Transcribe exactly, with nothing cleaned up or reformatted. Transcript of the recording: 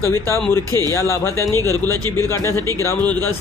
कविता मुरखे या लाभार्थ्यांनी घरकुलाची बिल काढण्यासाठी ग्रामरोजगार.